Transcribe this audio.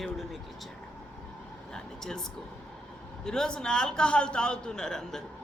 దేవుడు నీకు ఇచ్చాడు, దాన్ని చేసుకో. ఈరోజు నా ఆల్కహాల్ తాగుతున్నారు అందరూ.